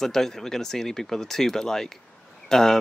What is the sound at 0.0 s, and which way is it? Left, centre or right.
Speech, centre.